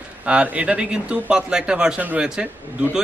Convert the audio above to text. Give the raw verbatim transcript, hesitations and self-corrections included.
আর এটারই কিন্তু পাতলা একটা ভার্সন রয়েছে, দুটো।